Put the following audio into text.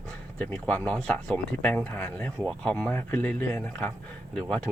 จะมีความร้อนสะสมที่แป้งถ่านและหัวคอมมากขึ้นเรื่อยๆนะครับ หรือว่าถึง